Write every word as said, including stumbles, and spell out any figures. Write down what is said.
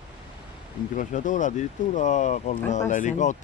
Incrociatore addirittura con l'elicottero.